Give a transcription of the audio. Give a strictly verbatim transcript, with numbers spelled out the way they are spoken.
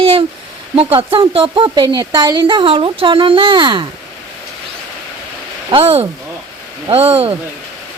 Một có trong tổ bỏ bên này tay lên đó họ lúc cho nó nè. Ừ ừ.